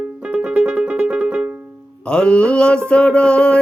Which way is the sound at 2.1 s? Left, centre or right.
Left.